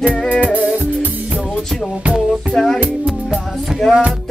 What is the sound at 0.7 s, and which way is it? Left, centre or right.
Music, right.